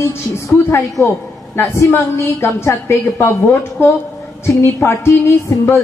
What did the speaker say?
19 tariko na·simangni gamchatbegipa vote-ko chingni party-ni symbol.